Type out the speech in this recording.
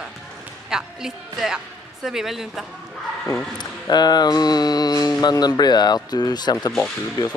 Ja, litt, ja. Så det blir vel rundt det. Men blir det at du kommer tilbake til Bio?